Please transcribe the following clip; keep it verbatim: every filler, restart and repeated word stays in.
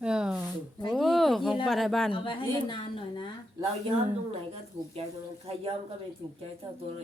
เออโอ้ของป้าไทยบ้าน เอาไว้ให้นานๆหน่อยนะ เราย้อมตรงไหนก็ถูกใจตรงนั้นใครย้อมก็ไม่ถูกใจเท่าตัวเรา